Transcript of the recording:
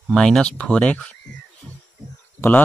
minus 4x plus।